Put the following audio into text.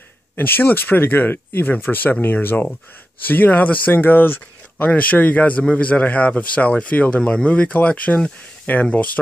And she looks pretty good, even for 70 years old. So you know how this thing goes. I'm going to show you guys the movies that I have of Sally Field in my movie collection, and we'll start.